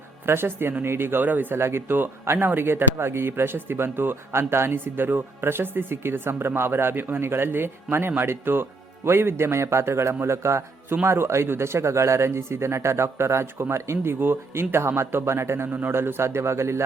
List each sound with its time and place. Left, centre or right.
0.3 s speech: right
1.5 s speech: right